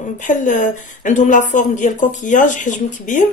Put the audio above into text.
بحال عندهم la forme ديال coquillage، حجم كبير.